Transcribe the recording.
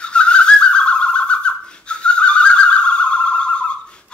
(no speech)